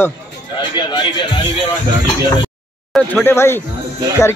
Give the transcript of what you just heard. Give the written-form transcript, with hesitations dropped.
छोटे भाई कर।